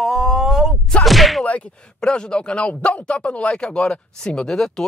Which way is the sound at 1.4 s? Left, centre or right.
Left.